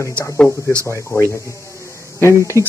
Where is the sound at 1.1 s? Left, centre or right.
Left.